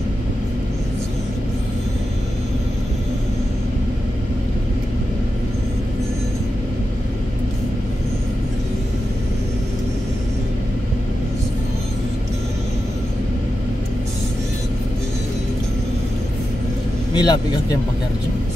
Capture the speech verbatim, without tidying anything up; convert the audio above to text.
Milapit ka keng pakiarjo.